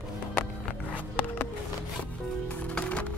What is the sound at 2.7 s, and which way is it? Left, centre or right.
Music, centre.